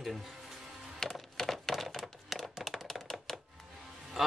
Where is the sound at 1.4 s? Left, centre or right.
Centre.